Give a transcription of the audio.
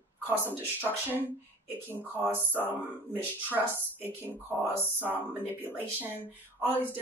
cause some destruction. It can cause some mistrust. It can cause some manipulation, all these